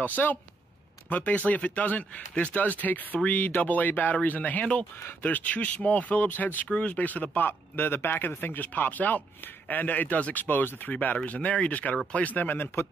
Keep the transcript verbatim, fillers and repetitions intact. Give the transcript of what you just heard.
Cell. But basically, if it doesn't, this does take three double A batteries in the handle. There's two small Phillips head screws. Basically, the, bop, the, the back of the thing just pops out, and it does expose the three batteries in there. You just gotta replace them and then put